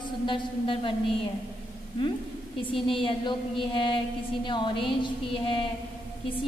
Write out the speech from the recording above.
सुंदर सुंदर बनी है। किसी ने येलो की है, किसी ने ऑरेंज की है, किसी।